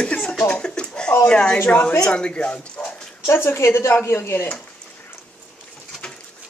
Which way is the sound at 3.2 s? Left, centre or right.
Left.